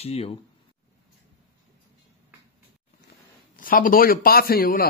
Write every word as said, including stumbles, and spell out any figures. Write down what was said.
吸油，差不多有八成油了。